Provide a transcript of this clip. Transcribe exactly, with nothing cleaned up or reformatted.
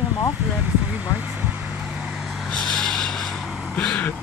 Him off of that before he breaks it.